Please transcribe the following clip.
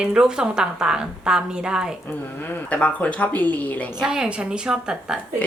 เป็นรูปทรงต่างๆ ตามนี้ได้ อืมแต่บางคนชอบลีลีอะไรเงี้ย ใช่อย่างฉันนี่ชอบตัดตัด